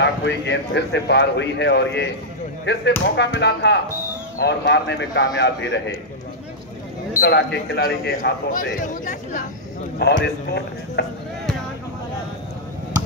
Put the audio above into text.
कोई गेंद फिर से पार हुई है और ये फिर से मौका मिला था और मारने में कामयाब भी रहे सड़ा के खिलाड़ी के हाथों से और इसको।